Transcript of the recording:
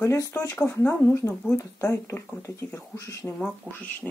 Листочков, нам нужно будет оставить только вот эти верхушечные, макушечные.